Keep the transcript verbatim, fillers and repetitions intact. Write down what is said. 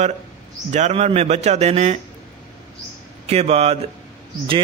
जानवर में बच्चा देने के बाद।